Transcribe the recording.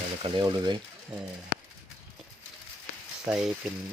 แล้วก็แล้วเลย ใส่เป็น